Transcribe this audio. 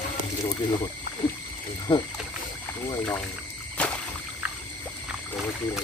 Vô kia luôn. Đúng rồi, đòn. Rồi kia.